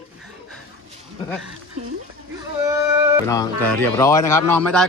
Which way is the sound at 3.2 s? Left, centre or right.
Centre.